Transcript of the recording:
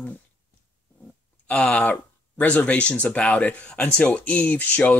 reservations about it until Eve shows